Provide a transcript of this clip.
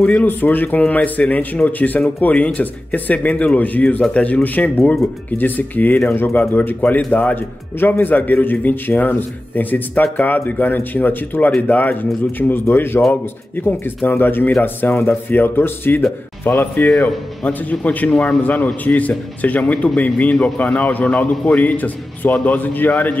Murilo surge como uma excelente notícia no Corinthians, recebendo elogios até de Luxemburgo, que disse que ele é um jogador de qualidade. O jovem zagueiro de 20 anos tem se destacado e garantindo a titularidade nos últimos dois jogos e conquistando a admiração da fiel torcida. Fala, fiel! Antes de continuarmos a notícia, seja muito bem-vindo ao canal Jornal do Corinthians, sua dose diária de